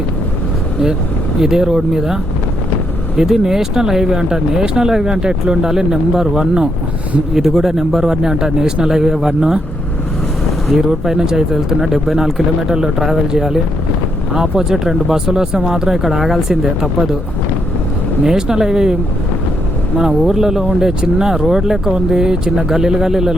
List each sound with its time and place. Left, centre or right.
1.4 s speech: centre
3.2 s speech: centre
10.8 s speech: centre
14.7 s speech: centre
18.3 s speech: centre
20.0 s speech: centre